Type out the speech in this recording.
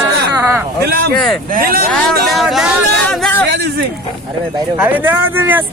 দিলাম। দিলাম। দাও, দাও, দাও, দাও। আরে দাও তুমি।